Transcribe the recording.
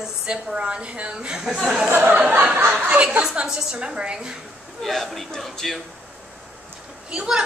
Zipper on him. I get goosebumps just remembering. Yeah, but he dumped you? He would have.